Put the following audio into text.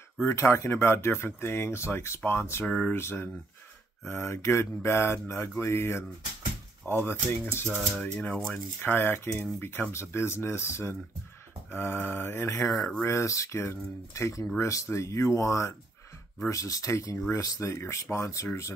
We were talking about different things like sponsors and good and bad and ugly and all the things, you know, when kayaking becomes a business and inherent risk and taking risks that you want versus taking risks that your sponsors.